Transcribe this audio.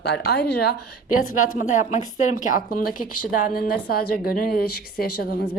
Ayrıca bir hatırlatma da yapmak isterim ki aklımdaki kişi dendiğinde sadece gönül ilişkisi yaşadığınız